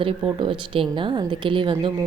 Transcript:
போட்டு வச்சிட்டிங்கன்னா அந்த கிளி வந்து.